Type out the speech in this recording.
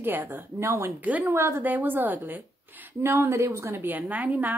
Together, knowing good and well that they was ugly, knowing that it was going to be a 99.